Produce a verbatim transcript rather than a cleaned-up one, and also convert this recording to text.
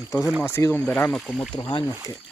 Entonces no ha sido un verano como otros años que